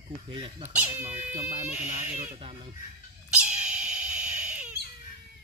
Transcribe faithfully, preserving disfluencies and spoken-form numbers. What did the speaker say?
គូព្រេងច្បាស់កន្លែងមកខ្ញុំបែរមកកណាគេរត់ទៅតាមហ្នឹង។